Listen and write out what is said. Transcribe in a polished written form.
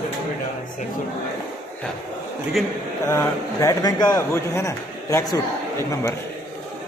लेकिन बैटमैन का वो जो है ना ट्रैक सूट एक नंबर।